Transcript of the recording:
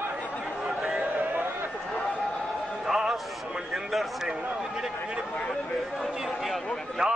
Das Manjinder Singh.